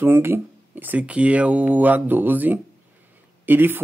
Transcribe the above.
Esse aqui é o A12. Ele